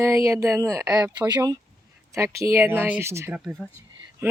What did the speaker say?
Jeden poziom. Taki jedna Miałam się tu jeszcze. wdrapywać?